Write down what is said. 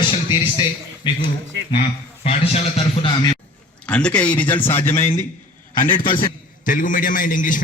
సమస్యలు తీరిస్తే మీకు మా పాఠశాల తరఫున మేము అందుకే ఈ రిజల్ట్ సాధ్యమైంది. 100% Telugu medium and English.